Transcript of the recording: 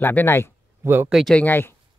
Làm thế này vừa có cây chơi ngay.